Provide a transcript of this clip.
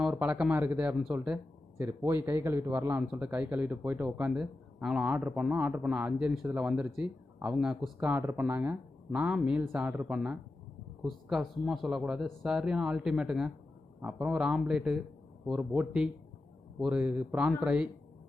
ஒரு பழக்கமாக இருக்குது அப்படின்னு சொல்லிட்டு சரி போய் கை கழுவிட்டு வரலாம் அப்படின்னு சொல்லிட்டு கை கழுவிட்டு போயிட்டு உட்காந்து நாங்களும் ஆர்டர் பண்ணோம். ஆர்டர் பண்ண 5 நிமிஷத்தில் வந்துருச்சு. அவங்க குஸ்கா ஆர்டர் பண்ணாங்க, நான் மீல்ஸ் ஆர்டர் பண்ணேன். குஸ்கா சும்மா சொல்லக்கூடாது, சரியான அல்டிமேட்டுங்க. அப்புறம் ஒரு ஆம்லேட்டு, ஒரு போட்டி, ஒரு ப்ரான் ஃப்ரை.